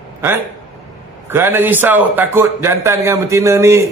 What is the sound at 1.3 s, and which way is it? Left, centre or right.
A man's voice, centre.